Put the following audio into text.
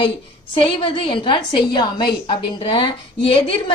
செய்வது என்றால் செய்யாமை அப்படின்ற எதிர்மறை.